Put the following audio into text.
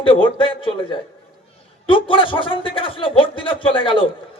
উঠে ভোট দেয়, চলে যায়। টুক করে শ্মশান থেকে আসলো, ভোট দিল, চলে গেল।